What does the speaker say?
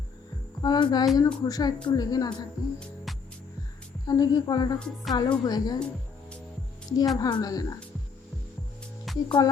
কলার গায়ে যেন খোসা একটু লেগে না থাকে, তাহলে গিয়ে কলাটা খুব কালো হয়ে যায়, দিয়ে আর ভালো লাগে না। এই কলা।